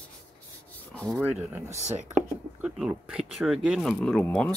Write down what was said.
I'll read it in a sec. Good little picture again, a little monster.